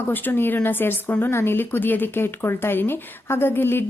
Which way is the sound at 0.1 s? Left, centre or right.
Left.